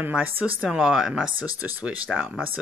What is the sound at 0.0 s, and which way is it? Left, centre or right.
Speech, right.